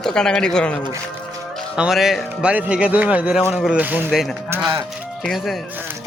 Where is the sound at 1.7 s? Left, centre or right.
Centre.